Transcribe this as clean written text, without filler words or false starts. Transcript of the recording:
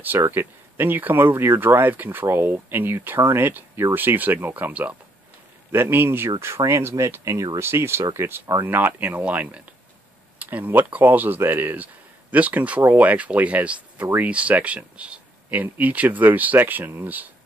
Circuit, then you come over to your drive control and you turn it, your receive signal comes up. That means your transmit and your receive circuits are not in alignment. And what causes that is, this control actually has three sections. In each of those sections,